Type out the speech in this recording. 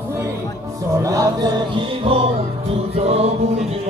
Sur la terre qui monte tout au bout du